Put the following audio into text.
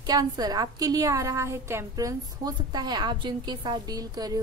Cancer, आपके लिए आ रहा है टेम्परेंस। हो सकता है आप जिनके साथ डील कर रहे हो।